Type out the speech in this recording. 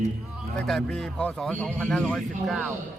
ตั้งแต่ปีพศ 2519